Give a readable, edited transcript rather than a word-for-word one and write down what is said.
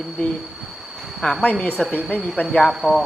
นดี ไม่มีสติไม่มีปัญญาพอ